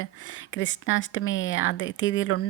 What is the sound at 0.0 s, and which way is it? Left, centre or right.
Speech, left.